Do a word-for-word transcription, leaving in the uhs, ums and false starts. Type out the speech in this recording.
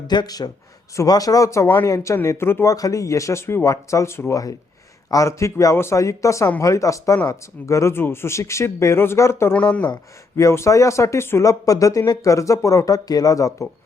अध्यक्ष सुभाषराव चव्हाण यांच्या नेतृत्वाखाली यशस्वी वाटचाल सुरू आहे. आर्थिक व्यावसायिकता सांभाळीत असतानाच गरजू, सुशिक्षित, बेरोजगार तरुणांना व्यवसायासाठी सुलभ पद्धतीने कर्ज पुरवठा केला जातो.